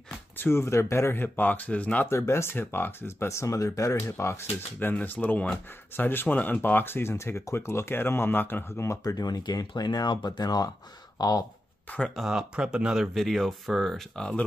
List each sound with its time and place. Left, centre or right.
0.4 s speech: left
2.0 s speech: left
9.0 s speech: left
11.1 s speech: left
12.3 s speech: centre